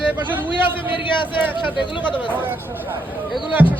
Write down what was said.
এই পাশে রুই আছে, মির্গে আছে একসাথে, এগুলো কত বেচছে? এগুলো 100।